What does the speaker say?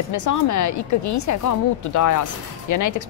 Et me saame ikkagi ise ka muutuda ajas ja näiteks.